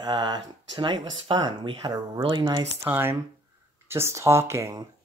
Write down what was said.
Tonight was fun. We had a really nice time just talking.